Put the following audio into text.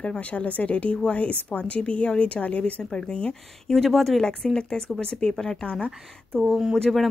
माशाल्लाह से रेडी हुआ है। स्पॉन्जी भी है और ये जालियाँ भी इसमें पड़ गई हैं। ये मुझे बहुत रिलैक्सिंग लगता है इसके ऊपर से पेपर हटाना, तो मुझे बड़ा।